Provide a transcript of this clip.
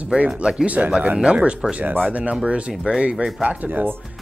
Very, like you said, like a numbers person, by the numbers, very, very practical. Yes.